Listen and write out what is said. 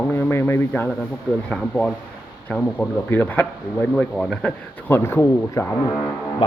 นี่ไม่วิจารณ์แล้วกันเพราะเกิน3 ปอนด์ช้างมงคลกับพีรพัฒน์ไว้ด้วยก่อนนะ ส่วนคู่3